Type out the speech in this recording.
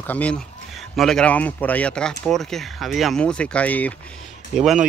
Camino. No le grabamos por ahí atrás porque había música y bueno.